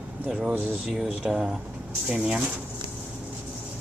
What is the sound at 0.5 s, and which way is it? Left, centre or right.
Speech, right.